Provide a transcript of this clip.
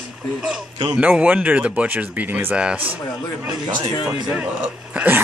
No wonder the butcher's beating his ass. Oh my god, look at him. He's tearing his up.